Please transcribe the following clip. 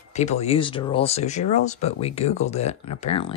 People use to roll sushi rolls, but we Googled it, and apparently